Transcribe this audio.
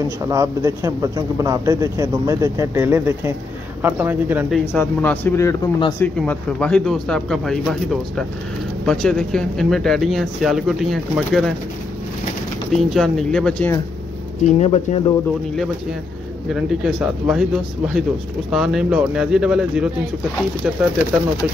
इंशाल्लाह। आप देखें बच्चों की बनावटें देखें, दुम्बे देखें, टेलें देखें, हर तरह की गारंटी के साथ मुनासिब रेट पे मुनासिब कीमत पे। वही दोस्त है आपका भाई, वही दोस्त है। बच्चे देखें, इनमें टैडी हैं, सियालकोटी हैं, कमगर हैं, 3-4 नीले बच्चे हैं, तीन बच्चे हैं, 2-2 नीले बच्चे हैं, गारंटी के साथ। वही दोस्त, वही दोस्त। उस्ताद नेम लाहौर नियाजी डबल है 0331 75 73 900।